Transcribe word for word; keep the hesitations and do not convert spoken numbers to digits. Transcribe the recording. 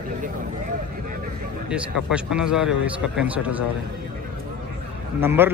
इसका पचपन हज़ार है और इसका पैंसठ हज़ार है। नंबर।